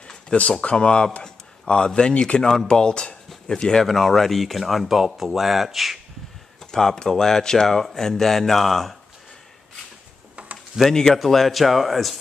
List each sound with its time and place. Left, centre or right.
0.1 s speech: left; by 5.9 s centre
6.7 s speech: centre
10.9 s speech: centre